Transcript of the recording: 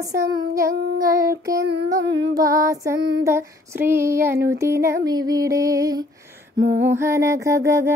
ഞങ്ങൾക്കെന്നും വാസന്ത Shri അനുദിനമിവിടെ. Mohana ഖഗ.